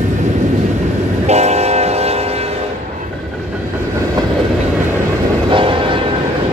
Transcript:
(no speech)